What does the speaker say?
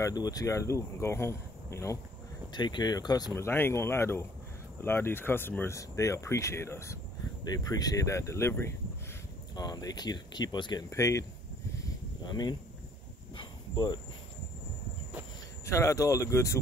Gotta do what you gotta do and go home, you know. Take care of your customers. I ain't gonna lie though, a lot of these customers, they appreciate us. They appreciate that delivery. They keep us getting paid. You know what I mean? But shout out to all the good super.